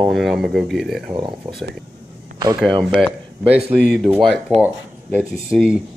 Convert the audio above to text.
And I'm gonna go get that. Hold on for a second. Okay, I'm back. Basically, the white part that you see